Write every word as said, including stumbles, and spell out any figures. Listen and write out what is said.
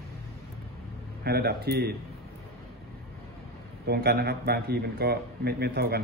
ให้ระดับที่ ตรงกันนะครับบางทีมันก็ไม่ไม่เท่ากัน